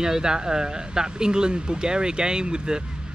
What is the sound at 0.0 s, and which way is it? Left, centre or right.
Speech, right.